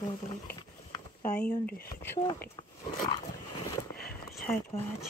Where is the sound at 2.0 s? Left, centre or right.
Centre.